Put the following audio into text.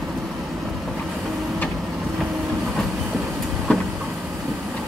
(no speech)